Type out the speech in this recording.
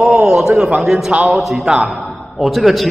哦，这个房间超级大哦，这个。